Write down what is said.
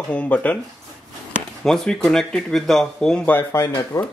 Home button. Once we connect it with the home Wi-Fi network,